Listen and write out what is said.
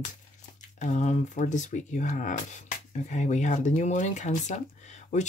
For this week you have, okay, we have the new moon in Cancer, which